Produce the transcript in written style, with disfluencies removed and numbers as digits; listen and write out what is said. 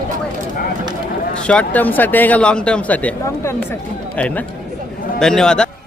Short टर्मसाठी आहे का लॉंग टर्मसाठी आहे? लॉंग टर्मसाठी. आहे ना. धन्यवाद हा.